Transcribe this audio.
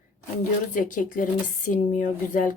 Hani diyoruz ya keklerimiz sinmiyor, güzel.